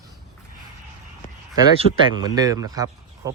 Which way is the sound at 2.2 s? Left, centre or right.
Centre.